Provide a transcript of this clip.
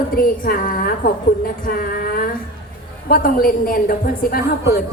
นตรีขาขอบคุณนะคะ ว่าต้องเล่นแน่นดอกเพิ่นสิว่าเฮาเปิด